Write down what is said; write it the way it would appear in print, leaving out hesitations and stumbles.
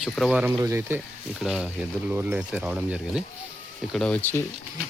శుక్రవారం రోజు అయితే ఇక్కడ ఎద్దుల లోడ్లు అయితే రావడం జరిగింది. ఇక్కడ వచ్చి.